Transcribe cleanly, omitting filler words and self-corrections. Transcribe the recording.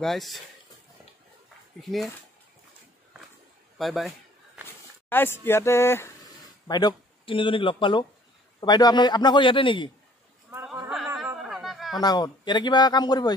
গাইছ, এইখিনিয়ে, bye bye. গাইছ, ইয়াতে বাইদেউক তিনিজনীক লগ পালোঁ। বাইদেউ, আপোনাৰ ঘৰ ইয়াতে নেকি? সনাগত। ইয়াতে কিবা কাম কৰিব?